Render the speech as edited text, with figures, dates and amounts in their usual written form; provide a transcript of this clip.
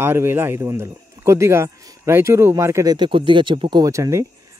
6,500. కొద్దిగా రాయచూరు మార్కెట్ అయితే కొద్దిగా చెప్పుకోవచ్చండి.